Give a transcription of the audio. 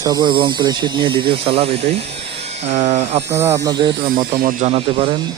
এবং প্লেশিট নিয়ে ডিটেলস আলাপ এটাই। আপনারা আপনাদের মতামত জানাতে পারেন।